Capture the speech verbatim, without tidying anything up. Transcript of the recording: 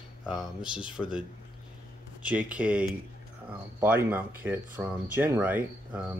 Um, this is for the J K uh, body mount kit from GenRight. Um,